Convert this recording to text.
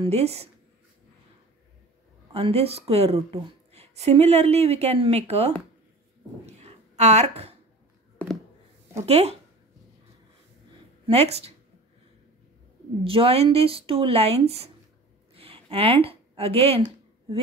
On this square root 2. Similarly, we can make a arc. Okay. Next, join these two lines and again.